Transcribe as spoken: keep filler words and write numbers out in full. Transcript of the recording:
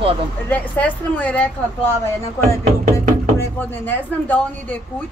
Re, sestra mu je rekla, plava jedna koja je bila u petak prepodne, ne znam, da on ide kući.